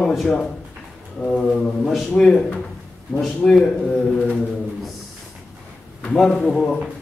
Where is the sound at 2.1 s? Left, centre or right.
Centre.